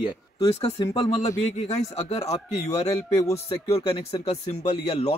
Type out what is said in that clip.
है। तो इसका सिंपल मतलब ये कि गाइस अगर आपके URL पे वो सिक्योर कनेक्शन का सिंबल या लॉक।